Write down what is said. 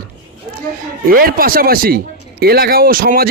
এর পাশাপাশি এলাকা ও সমাজে।